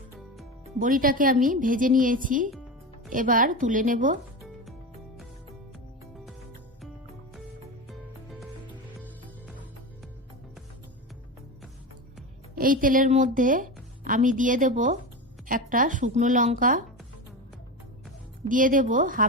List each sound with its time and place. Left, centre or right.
0.8 s a woman's voice: right
12.5 s a woman's voice: right
18.4 s a woman's voice: right